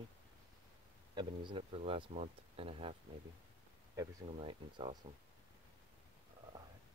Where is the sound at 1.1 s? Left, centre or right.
Centre.